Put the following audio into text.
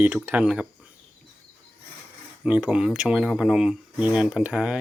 ทุกท่านนะครับ นี่ผมช่องไว้นครพนมมีงานพันท้าย